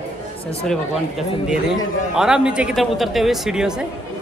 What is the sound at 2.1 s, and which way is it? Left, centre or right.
Speech, centre.